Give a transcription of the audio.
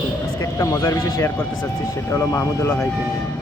আজকে একটা মজার বিষয় শেয়ার করতে চাচ্ছি, সেটা হলো মাহমুদুল্লাহ ভাইকে নিয়ে।